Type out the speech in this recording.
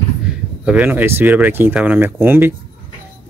Tá vendo? Esse virabrequim tava na minha Kombi.